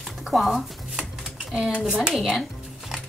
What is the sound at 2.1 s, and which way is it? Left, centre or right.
Speech, centre.